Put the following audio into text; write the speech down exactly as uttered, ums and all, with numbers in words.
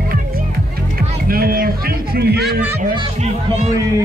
Now our film crew here are actually covering.